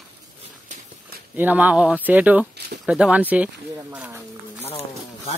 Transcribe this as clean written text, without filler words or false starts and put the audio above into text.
ఈయన మా సేటు, పెద్ద మనిషి. మనం.